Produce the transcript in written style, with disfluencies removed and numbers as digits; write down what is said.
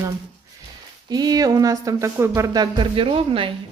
И у нас там такой бардак гардеробной.